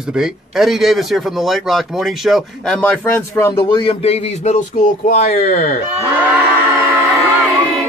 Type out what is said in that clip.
To be. Eddie Davis here from the Light Rock Morning Show, and my friends from the William Davies Middle School Choir.